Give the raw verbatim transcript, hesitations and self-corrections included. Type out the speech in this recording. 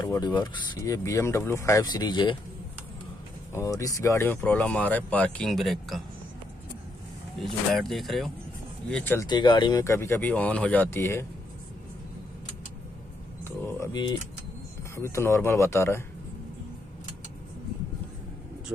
Body works. ये B M W five series है और इस गाड़ी में प्रॉब्लम आ रहा है पार्किंग ब्रेक का। ये जो लाइट देख रहे हो ये चलती गाड़ी में कभी कभी ऑन हो जाती है, तो अभी अभी तो नॉर्मल बता रहा है। जो।